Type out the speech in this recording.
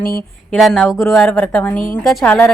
ఇలా నవగురువార వ్రతం అని, ఇంకా చాలా.